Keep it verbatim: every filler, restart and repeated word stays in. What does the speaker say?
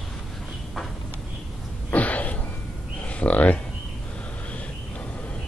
Sorry.